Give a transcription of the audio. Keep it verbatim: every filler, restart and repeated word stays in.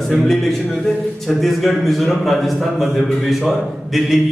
Assembly election हुए थे छत्तीसगढ़, मिजोरम, राजस्थान, मध्य प्रदेश और दिल्ली।